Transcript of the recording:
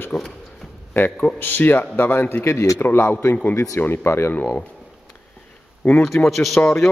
Ecco, sia davanti che dietro l'auto in condizioni pari al nuovo. Un ultimo accessorio.